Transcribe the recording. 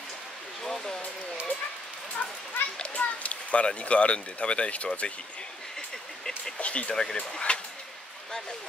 まだ肉あるんで、食べたい人はぜひ来ていただければ。